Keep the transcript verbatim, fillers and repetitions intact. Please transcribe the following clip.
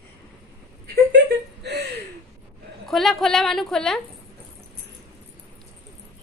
ଖୋଲା ଖୋଲା ମାନୁ, ଖୋଲା।